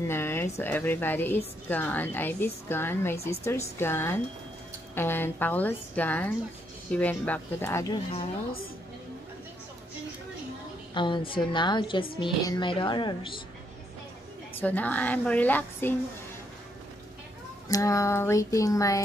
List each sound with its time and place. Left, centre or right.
0.1 s a woman's voice: centre
11.0 s a woman's voice: centre
14.6 s a woman's voice: centre
17.6 s a woman's voice: centre